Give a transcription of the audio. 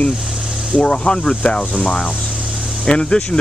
Or 100,000 miles. In addition to